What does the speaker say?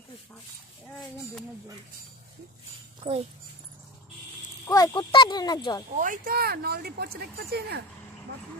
কই কই কোথা ড্রেনের জল? ওই তো নল দিয়ে পড়ছে, দেখতে পাচ্ছিস না? বাথরুমে।